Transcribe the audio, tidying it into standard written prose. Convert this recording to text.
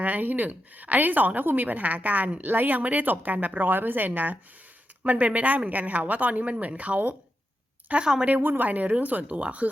อันที่ 1 อันที่ 2 ถ้าคุณมีปัญหากันและยังไม่ได้จบกันแบบ 100% นะ มันเป็นไปได้เหมือนกันค่ะว่าตอนนี้มันเหมือนเขา ถ้าเขาไม่ได้วุ่นวายในเรื่องส่วนตัวคือ